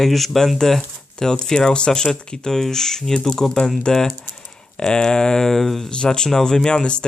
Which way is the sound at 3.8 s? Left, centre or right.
Centre.